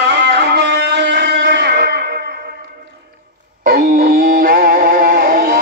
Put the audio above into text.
أكبر. الله.